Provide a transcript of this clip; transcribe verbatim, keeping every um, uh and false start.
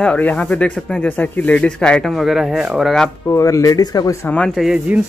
और यहाँ पे देख सकते हैं जैसा कि लेडीज़ का आइटम वगैरह है। और अगर आपको अगर लेडीज़ का कोई सामान चाहिए, जीन्स।